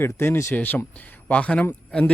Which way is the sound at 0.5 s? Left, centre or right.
Left.